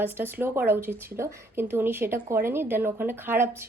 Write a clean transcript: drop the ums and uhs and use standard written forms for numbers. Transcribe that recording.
বাসটা স্লো করা উচিত ছিল, কিন্তু উনি সেটা করেনি। দেন ওখানে খারাপ ছিল।